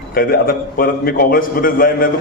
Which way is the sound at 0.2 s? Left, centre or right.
Left.